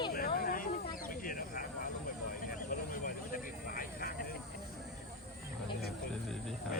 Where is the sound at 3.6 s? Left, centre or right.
Left.